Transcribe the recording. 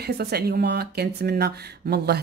الحصة تاع اليوم كنتمنى من الله.